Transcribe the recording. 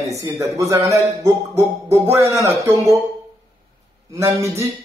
Esili date bozalaka na boboyana na ntongo, na midi.